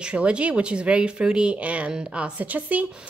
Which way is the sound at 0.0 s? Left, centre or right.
Centre.